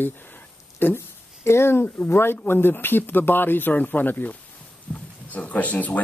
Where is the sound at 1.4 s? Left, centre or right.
Left.